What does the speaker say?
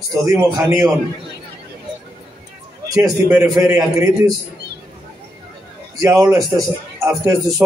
Στο Δήμο Χανίων και στην Περιφέρεια Κρήτης για όλες αυτές τις.